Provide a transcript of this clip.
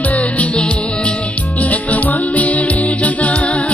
Mgbe niile efewo mmiri Jọdan.